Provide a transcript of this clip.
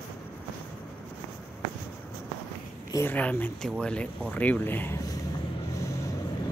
Y realmente huele horrible.